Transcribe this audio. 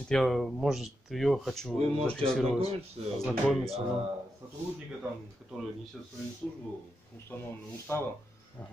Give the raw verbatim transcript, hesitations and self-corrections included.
Я, может, ее хочу Вы можете зафиксировать, ознакомиться, ознакомиться, вы, а сотрудника, там, который несет свою службу установленным уставом.